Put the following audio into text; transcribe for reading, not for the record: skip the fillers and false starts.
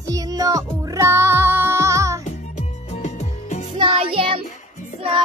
Сіно, ура! Знаєм, знаєм.